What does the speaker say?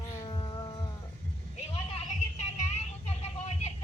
ఇగో.